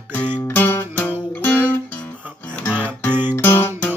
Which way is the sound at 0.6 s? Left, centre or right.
Left.